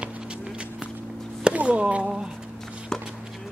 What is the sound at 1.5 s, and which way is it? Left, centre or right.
Chop, right.